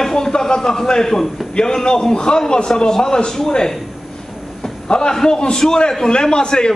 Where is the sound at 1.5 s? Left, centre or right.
Left.